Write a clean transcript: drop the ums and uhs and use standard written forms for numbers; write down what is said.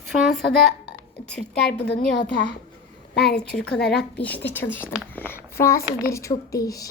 Fransa'da Türkler bulunuyor da ben de Türk olarak bir işte çalıştım. Fransız dili çok değişik.